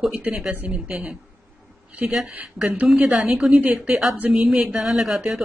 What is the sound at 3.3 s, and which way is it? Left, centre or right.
Speech, centre.